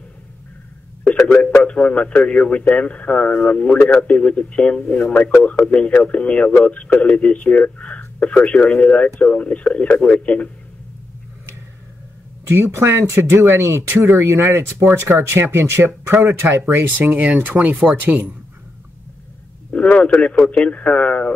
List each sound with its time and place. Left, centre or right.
1.4 s speech: left
12.4 s speech: right
17.0 s speech: right
19.7 s a sound: left
20.2 s speech: centre